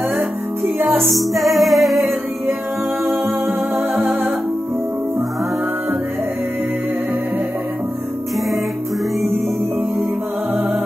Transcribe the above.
Che asteria vale che prima.